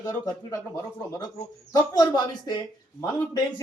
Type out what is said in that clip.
గారు, curfew doctor మరొకరు మరొకరు తప్పు అని భావిస్తే మనం ఇప్పుడు ఏం